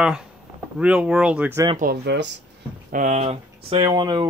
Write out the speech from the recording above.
Real world example of this. Say I want to